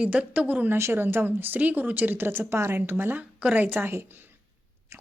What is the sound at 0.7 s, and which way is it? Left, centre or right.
A woman's voice, right.